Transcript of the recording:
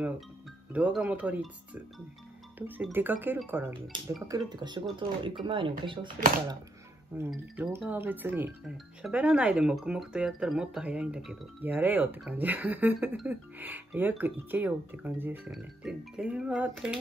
動画も撮りつつ、どうせ出かけるからね、出かけるっていうか仕事行く前にお化粧するから、うん、動画は別に、喋らないで黙々とやったらもっと早いんだけど、やれよって感じ。早く行けよって感じですよね。で、電話